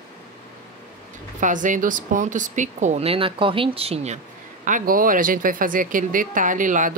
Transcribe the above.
Fazendo os pontos picô, né, na correntinha. Agora, a gente vai fazer aquele detalhe lá do